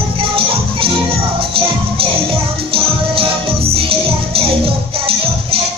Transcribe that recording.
Toca, toca, toca,